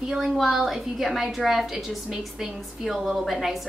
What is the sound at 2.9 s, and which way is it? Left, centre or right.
Speech, centre.